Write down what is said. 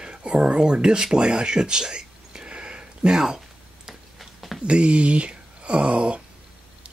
Or display, I should say. Now, the